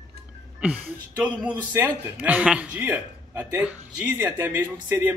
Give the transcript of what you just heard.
Todo mundo senta, né? Hoje em dia, até dizem até mesmo que seria